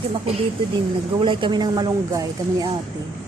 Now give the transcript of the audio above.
Ako dito din. Naggulay kami ng malunggay, kami ni ate.